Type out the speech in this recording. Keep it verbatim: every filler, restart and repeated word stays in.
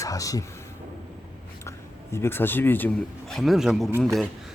이백사십. 이백사십이 지금 화면을 잘 모르는데.